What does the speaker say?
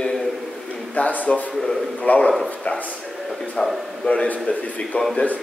In tasks of in collaborative tasks. That is a very specific context.